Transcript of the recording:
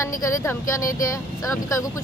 नहीं करे, धमकियाँ नहीं दे सर। अभी कल को कुछ।